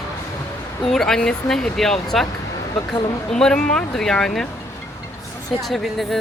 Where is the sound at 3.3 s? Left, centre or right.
Centre.